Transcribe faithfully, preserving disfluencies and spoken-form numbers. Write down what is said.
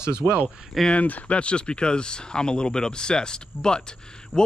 As well. And that's just because I'm a little bit obsessed. But what